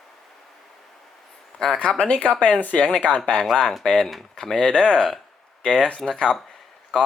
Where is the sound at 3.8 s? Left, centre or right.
Centre.